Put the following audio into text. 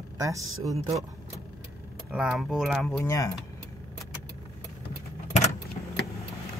Tes untuk lampu-lampunya.